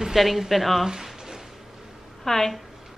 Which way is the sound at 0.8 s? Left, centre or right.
Centre.